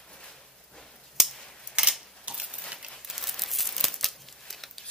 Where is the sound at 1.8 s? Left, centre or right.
Right.